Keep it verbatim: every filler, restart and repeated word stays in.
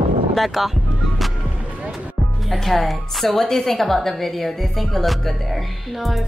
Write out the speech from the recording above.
D'accord. Okay, so what do you think about the video? Do you think we look good there? No.